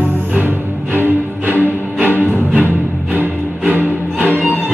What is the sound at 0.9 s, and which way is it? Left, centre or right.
Music, right.